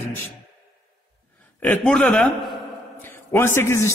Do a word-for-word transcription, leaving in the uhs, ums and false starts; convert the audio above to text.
Evet, burada da on sekiz.